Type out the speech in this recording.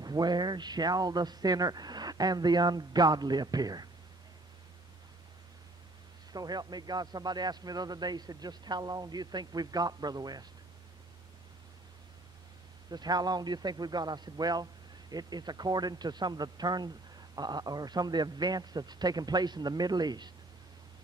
Where shall the sinner and the ungodly appear? So help me God. Somebody asked me the other day, he said, just how long do you think we've got, Brother West? Just how long do you think we've got? I said, well, it's according to some of the turn or some of the events that's taken place in the Middle East.